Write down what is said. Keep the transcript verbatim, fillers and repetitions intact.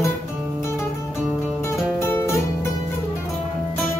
(no speech)